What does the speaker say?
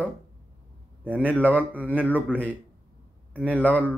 Dee nin laba nin lug lihi, nin laba.